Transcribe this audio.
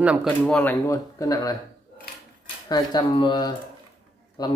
5 cân ngon lành luôn, cân nặng này 250.